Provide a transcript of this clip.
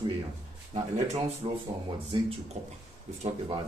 Ion. Now, electron flow from what? Zinc to copper. We've talked about.